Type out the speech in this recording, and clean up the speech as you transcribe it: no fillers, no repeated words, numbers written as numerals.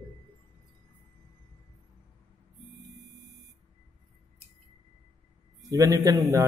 Even you can